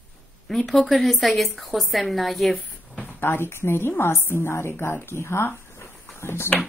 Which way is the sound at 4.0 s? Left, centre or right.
Left.